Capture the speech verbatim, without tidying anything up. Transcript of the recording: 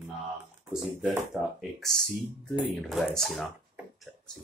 Una cosiddetta Exceed in resina, cioè si